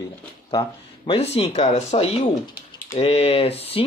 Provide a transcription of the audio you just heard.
Tá? Mas assim, cara, saiu